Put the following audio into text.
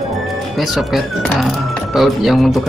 Oke, soket baut yang untuk